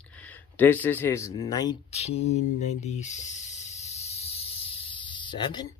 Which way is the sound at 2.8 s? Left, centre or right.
Centre.